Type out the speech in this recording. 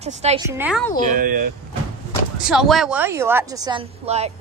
To station now, or? Yeah. So where were you at just then? Like?